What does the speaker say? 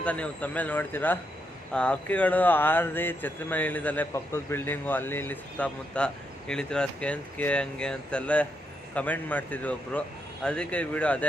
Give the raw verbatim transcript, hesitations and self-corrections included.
ಅಂತ ನೀವು ತಮ್ಮೇ ನೋಡ್ತೀರಾ. ಆ ಹಕ್ಕಿಗಳು ಆರ್ದಿ ಛತ್ರಿ ಮೇಲೆ ಇಳಿದಲ್ಲೇ ಪಕ್ಕದ ಬಿಲ್ಡಿಂಗು ಅಲ್ಲಿ ಇಲ್ಲಿ ಸುತ್ತಮುತ್ತ ಇಳಿತಿರೋದಕ್ಕೆ ಏನಕ್ಕೆ ಹಂಗೆ ಅಂತೆಲ್ಲ ಕಮೆಂಟ್ ಮಾಡ್ತಿದ್ರು ಒಬ್ಬರು. ಅದಕ್ಕೆ ವಿಡಿಯೋ ಅದೇ.